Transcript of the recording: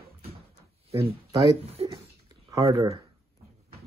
And tight, harder.